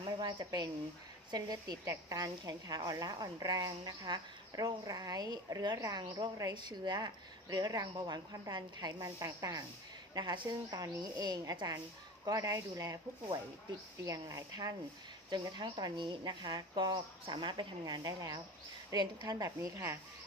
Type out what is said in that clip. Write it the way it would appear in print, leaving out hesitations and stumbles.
ไม่ว่าจะเป็นเส้นเลือดตีบแตกตัน แขนขาอ่อนล้าอ่อนแรงนะคะ โรคร้ายเรื้อรัง โรคไร้เชื้อ เรื้อรังเบาหวานความดันไขมันต่างๆนะคะ ซึ่งตอนนี้เองอาจารย์ก็ได้ดูแลผู้ป่วยติดเตียงหลายท่าน จนกระทั่งตอนนี้นะคะ ก็สามารถไปทำงานได้แล้ว เรียนทุกท่านแบบนี้ค่ะ